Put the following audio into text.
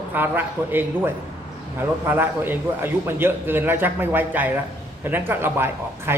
ภาระตัวเองด้วย ลดภาระตัวเองด้วยอายุมันเยอะเกินแล้วชักไม่ไว้ใจแล้วฉะนั้นก็ระบายออกใคร